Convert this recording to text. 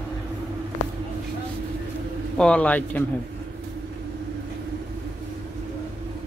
All item have.